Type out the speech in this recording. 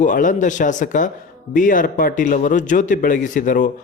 ಆಳಂದ ಶಾಸಕ ಬಿಆರ್ ಪಾಟೀಲ್ ಅವರು ಜ್ಯೋತಿ ಬೆಳಗಿಸಿದರು.